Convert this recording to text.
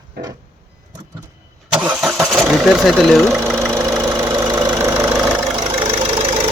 Repairs అయితే లేవు.